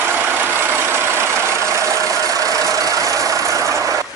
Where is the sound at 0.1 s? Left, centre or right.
Right.